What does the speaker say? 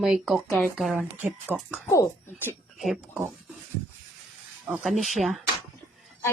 May cooker karon, chef cook. Ko. Chef cook. O kani siya.